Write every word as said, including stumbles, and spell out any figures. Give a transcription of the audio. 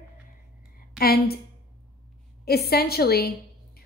And essentially,